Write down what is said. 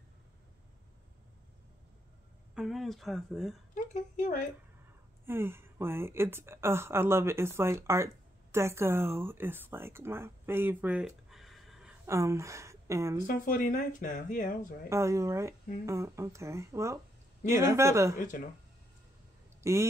I'm almost positive. Okay, you're right. Anyway, it's I love it. It's like Art Deco. It's like my favorite. And it's on 49th now. Yeah, I was right. Oh, you were right? Mm-hmm. Okay. Well, yeah, even better. Original.